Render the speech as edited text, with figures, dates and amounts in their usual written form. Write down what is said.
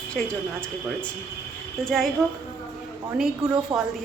সেই জন্য আজকে করেছি। তো যাই হোক, অনেকগুলো ফল দিয়ে।